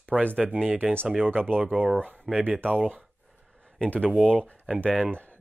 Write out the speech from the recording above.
Press that knee against some yoga block or maybe a towel into the wall, and then